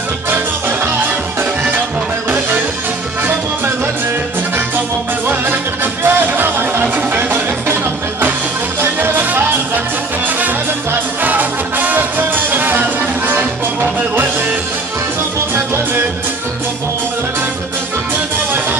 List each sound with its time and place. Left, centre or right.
5.3 s music: right
8.8 s music: right
11.2 s music: right
15.5 s music: right